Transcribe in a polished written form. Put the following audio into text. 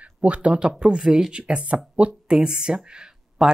Portanto, aproveite essa potência para